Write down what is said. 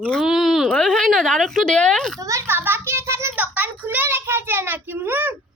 ওই হয় না, আর একটু দে। তোমার বাবা কি এখানে দোকান খুলে রেখেছে নাকি? হুম।